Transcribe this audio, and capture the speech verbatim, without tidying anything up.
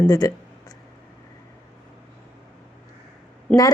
இருந்தது.